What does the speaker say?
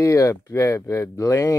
Lenha.